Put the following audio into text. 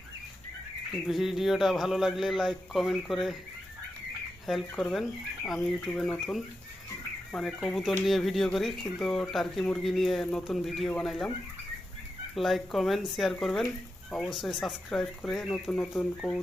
ভিডিওটা ভালো লাগলে লাইক কমেন্ট করে হেল্প করবেন। আমি ইউটিউবে নতুন, মানে কবুতর নিয়ে ভিডিও করি, কিন্তু টার্কি মুরগি নিয়ে নতুন ভিডিও বানাইলাম। Like comment share করবেন, অবশ্যই সাবস্ক্রাইব করে নতুন নতুন কবুতর।